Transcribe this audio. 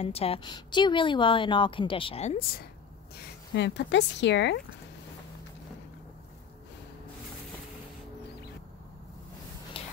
To do really well in all conditions. I'm going to put this here.